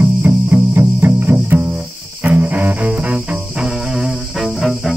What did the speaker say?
(no speech)